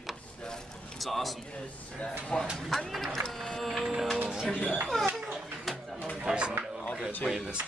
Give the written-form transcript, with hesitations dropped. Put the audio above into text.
It's awesome. I'm gonna go. There's no good way this.